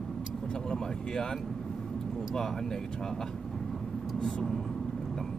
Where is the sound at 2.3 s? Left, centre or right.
Centre.